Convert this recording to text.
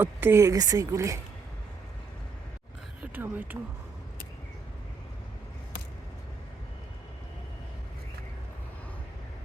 ভর্তি হয়ে গেছে এগুলি। আর টমেটো।